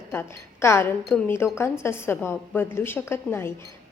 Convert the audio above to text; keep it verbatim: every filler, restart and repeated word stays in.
कारण तुम्ही लोकांचा स्वभाव बदलू शकत नाही.